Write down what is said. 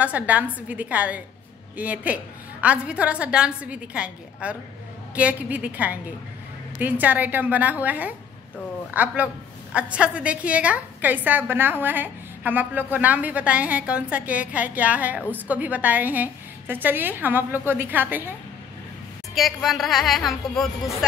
सा डांस भी दिखा ये थे, आज भी थोड़ा सा डांस भी दिखाएंगे और केक भी दिखाएंगे। 3-4 आइटम बना हुआ है, तो आप लोग अच्छा से देखिएगा कैसा बना हुआ है। हम आप लोग को नाम भी बताए हैं, कौन सा केक है क्या है उसको भी बताए हैं। तो चलिए हम आप लोग को दिखाते हैं। केक बन रहा है, हमको बहुत गुस्सा।